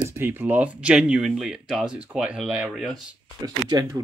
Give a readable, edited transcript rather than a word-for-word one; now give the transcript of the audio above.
People off. Genuinely, it does. It's quite hilarious. Just a gentle